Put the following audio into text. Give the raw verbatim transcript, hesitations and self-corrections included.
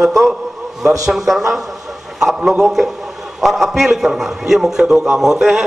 तो दर्शन करना आप लोगों के और अपील करना, ये मुख्य दो काम होते हैं।